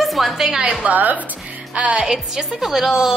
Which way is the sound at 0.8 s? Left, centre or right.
Right.